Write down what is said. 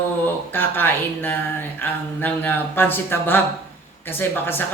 Kakain na ng pansit habhab kasi baka sa